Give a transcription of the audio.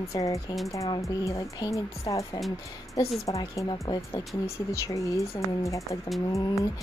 Sarah came down, we like painted stuff, and this is what I came up with. Like, can you see the trees? And then you got like the moon.